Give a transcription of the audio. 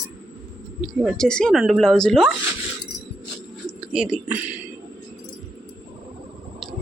ఇవి వచ్చేసి రెండు బ్లౌజులు. ఇది.